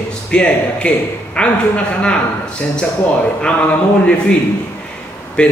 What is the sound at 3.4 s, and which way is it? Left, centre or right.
Speech, centre.